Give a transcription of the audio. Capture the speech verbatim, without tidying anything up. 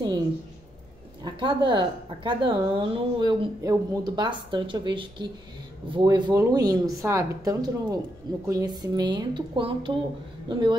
Assim, a cada, a cada ano eu, eu mudo bastante, eu vejo que vou evoluindo, sabe? Tanto no, no conhecimento quanto no meu.